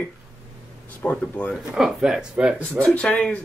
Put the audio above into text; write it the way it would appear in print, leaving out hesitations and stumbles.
Spark the blunt. Oh, facts, facts. It's a 2 Chainz.